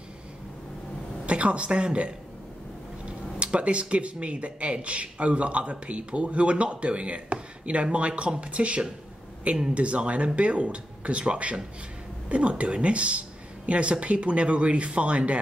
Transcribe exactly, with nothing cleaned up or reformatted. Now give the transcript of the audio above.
They can't stand it. But this gives me the edge over other people who are not doing it. You know, my competition in design and build construction, they're not doing this. You know, so people never really find out.